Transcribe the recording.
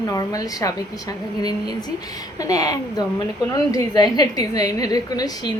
Normal সাবেকি শাঁখা কিনে নিয়েছি, মানে একদম মানে কোনো ডিজাইনারের কোনো সিন।